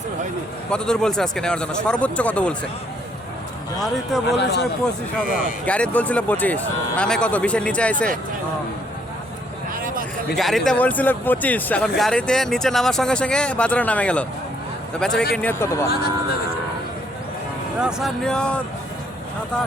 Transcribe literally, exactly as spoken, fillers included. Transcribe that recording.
কত দূর বলছে আজকে নেওয়ার জন্য? সর্বোচ্চ কত বলছে? গাড়িতে বলেছে পঁচিশ হাজার। গাড়িতে বলছিল পঁচিশ, নামে কত? বিশের নিচে আইছে। গাড়িতে বলছিল পঁচিশ, এখন গাড়িতে নিচে নামার সঙ্গে সঙ্গে বাজারে নামে গেল। তো বেচা বিক্রির নিয়ত কত বা? বেচার নিয়ত সাতাশ।